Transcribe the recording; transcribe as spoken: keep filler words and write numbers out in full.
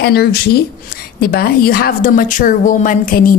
Energy, 'di ba? You have the mature woman kanina.